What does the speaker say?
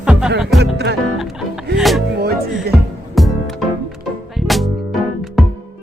별것도 뭐지 이게.